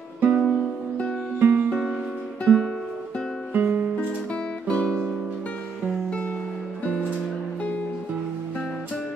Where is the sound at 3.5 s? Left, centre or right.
Right.